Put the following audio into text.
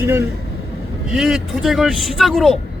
이 투쟁을 시작으로.